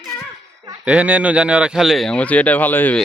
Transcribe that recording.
এখানে এনু জানি ওরা খেলে, আমি বলছি এটাই ভালো হবে।